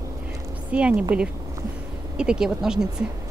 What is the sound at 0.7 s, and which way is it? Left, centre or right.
Speech, centre.